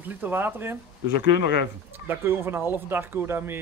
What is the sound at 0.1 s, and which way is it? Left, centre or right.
Speech, right.